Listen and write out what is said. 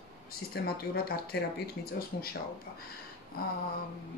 სისტემატიურად არტ-თერაპიით მიწევს მუშაობა.